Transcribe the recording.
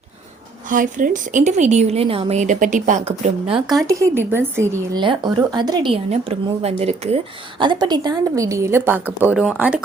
Hi friends, இந்த வீடியோவில் நாம் எதை பற்றி பார்க்க போகிறோம்னா, கார்த்திகை தீபம் சீரியலில் ஒரு அதிரடியான ப்ரொமோ வந்திருக்கு. அதை பற்றி தான் இந்த வீடியோவில் பார்க்க போகிறோம். அதுக்கு